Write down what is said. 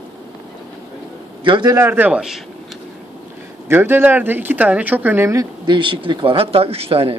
Gövdelerde var. Gövdelerde iki tane çok önemli değişiklik var. Hatta üç tane.